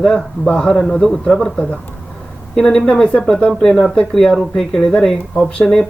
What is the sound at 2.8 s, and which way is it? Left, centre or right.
Speech, centre.